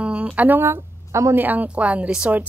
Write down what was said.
Ano nga amo ni ang kuan resort.